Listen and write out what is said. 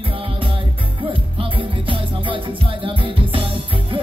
Alright. Well, having me choice and watch it slide and me decide.